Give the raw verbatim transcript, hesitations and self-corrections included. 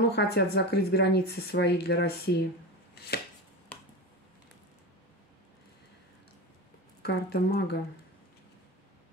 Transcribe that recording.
Хотят закрыть границы свои для России. Карта мага.